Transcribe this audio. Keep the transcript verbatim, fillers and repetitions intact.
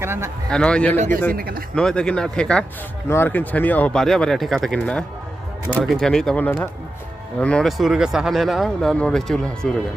ᱟᱨ ᱱᱚᱜᱼᱚᱭ ᱧᱮᱞ ᱞᱟᱹᱜᱤᱫ ᱱᱚᱜᱼᱚᱭ ᱛᱟᱹᱠᱤᱱᱟᱜ ᱴᱷᱮᱠᱟ, ᱱᱚᱣᱟ ᱨᱮᱠᱤᱱ ᱪᱷᱟᱹᱱᱤᱭᱟ᱾ ᱚ ᱵᱟᱨᱭᱟ ᱵᱟᱨᱭᱟ ᱴᱷᱮᱠᱟ ᱛᱟᱹᱠᱤᱱ ᱦᱮᱱᱟᱜᱼᱟ, ᱱᱚᱣᱟ ᱨᱮᱠᱤᱱ ᱪᱷᱟᱹᱱᱤᱭᱮᱫ ᱛᱟᱵᱚᱱᱟ ᱱᱟᱦᱟᱜ᱾ ᱱᱚᱰᱮ ᱥᱩᱨ ᱨᱮᱜᱮ ᱥᱟᱦᱟᱱ ᱦᱮᱱᱟᱜᱼᱟ, ᱚᱱᱟ ᱱᱚᱰᱮ ᱪᱩᱞᱦᱟᱹ ᱥᱩᱨ ᱨᱮᱜᱮ।